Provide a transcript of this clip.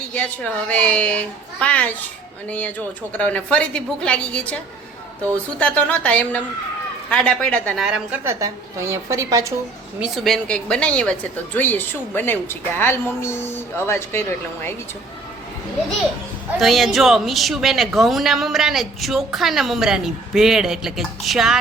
ગયા છે હવે 5 અને અહીંયા જો છોકરાઓને ફરીથી ભૂખ લાગી ગઈ છે. તો સૂતા તો નહોતા, એમને આડા પડ્યા હતા ને આરામ કરતા હતા. તો અહીંયા ફરી પાછું મીસુબેન કંઈક બનાવી એવા છે, તો જોઈએ શું બનાવ્યું છે. કે હાલ મમ્મી અવાજ કર્યો એટલે હું આવી છું. તો અહીંયા જો મીશુબેને ઘઉંના મમરા ને ચોખાના મમરાની ભેળ એટલે કે ચાટ.